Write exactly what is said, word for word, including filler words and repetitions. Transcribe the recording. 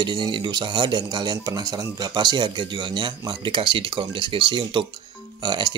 Jadi ini ide usaha dan kalian penasaran berapa sih harga jualnya, Mas Bri kasih di kolom deskripsi untuk uh, estimasi.